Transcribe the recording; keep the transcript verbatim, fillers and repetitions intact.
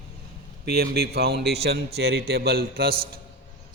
P M B foundation charitable trust.